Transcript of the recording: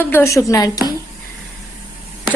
দর্শক না আর কি।